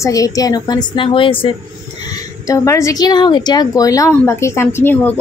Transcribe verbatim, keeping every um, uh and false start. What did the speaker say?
চাগে, এতিয়া এনেকুৱা নিচিনা হৈ আছে। তো বাৰু যি কি নহওক, এতিয়া গৈ লওঁ, বাকী কামখিনি হৈ গ'ল।